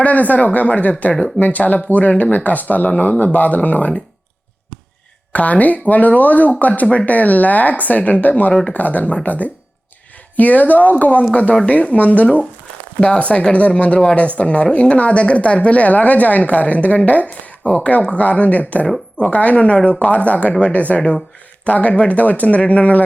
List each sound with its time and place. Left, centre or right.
0.0 s speech: left
5.3 s speech: left